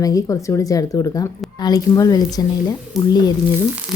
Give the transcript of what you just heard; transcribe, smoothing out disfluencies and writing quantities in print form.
വേണമെങ്കിൽ കുറച്ചുകൂടി ചേർത്ത് കൊടുക്കാം. താളിക്കുമ്പോൾ വെളിച്ചെണ്ണയിൽ ഉള്ളി അരിഞ്ഞതും.